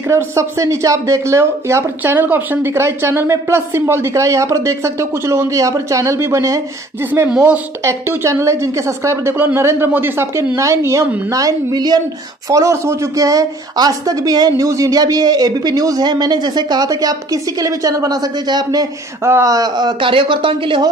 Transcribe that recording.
रहा है और सबसे नीचे आप देख लो यहाँ पर चैनल का ऑप्शन दिख रहा है, चैनल में प्लस सिंबल दिख रहा है। यहाँ पर देख सकते हो कुछ लोगों के यहाँ पर चैनल भी बने हैं जिसमें most active channel है जिनके सब्सक्राइबर देख लो नरेंद्र मोदी साहब के 9 मिलियन फॉलोअर्स हो चुके हैं। आज तक भी है, न्यूज इंडिया भी है, एबीपी न्यूज है। मैंने जैसे कहा था कि आप किसी के लिए भी चैनल बना सकते हैं, चाहे अपने कार्यकर्ताओं के लिए हो।